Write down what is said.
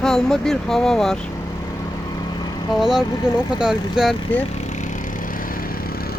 Kalma bir hava var. Havalar bugün o kadar güzel ki.